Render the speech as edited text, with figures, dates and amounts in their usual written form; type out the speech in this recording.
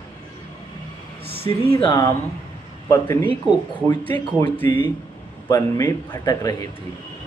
श्री राम पत्नी को खोजते खोजते वन में भटक रहे थे।